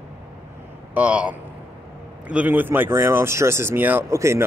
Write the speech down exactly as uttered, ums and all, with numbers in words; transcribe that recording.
Um, living with my grandma stresses me out. Okay, no.